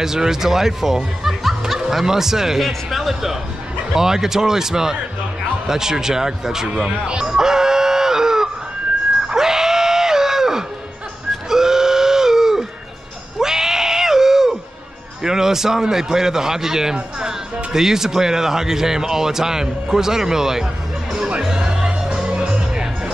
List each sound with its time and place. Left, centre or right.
0.0 s speech: centre
7.1 s music: centre
9.3 s screaming: centre
11.4 s a sound: centre
15.2 s speech: centre
21.4 s music: centre